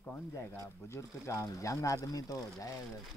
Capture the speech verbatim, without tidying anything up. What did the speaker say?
कौन जाएगा? बुजुर्ग, यंग आदमी तो जाएगा।